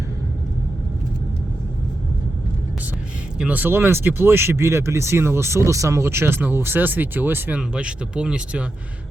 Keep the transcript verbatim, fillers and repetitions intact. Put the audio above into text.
І на Солом'янській площі біля апеляційного суду, самого чесного у всесвіті, ось він, бачите, повністю.